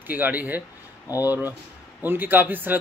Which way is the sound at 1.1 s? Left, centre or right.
Left.